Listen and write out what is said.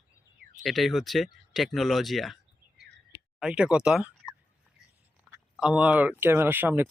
এটাই হচ্ছে টেকনোলজিয়া। আরেকটা কথা, আমার ক্যামেরার সামনে।